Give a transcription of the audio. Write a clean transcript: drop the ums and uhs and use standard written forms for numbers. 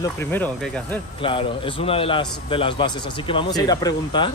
Lo primero que hay que hacer. Claro, es una de las bases, así que vamos a ir a preguntar.